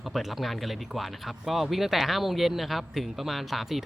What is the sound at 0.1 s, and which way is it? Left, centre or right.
Speech, centre.